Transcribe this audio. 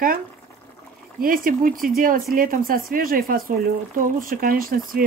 Если будете делать летом со свежей фасолью, то лучше, конечно, свежую.